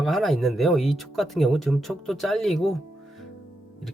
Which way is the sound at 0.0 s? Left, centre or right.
Centre.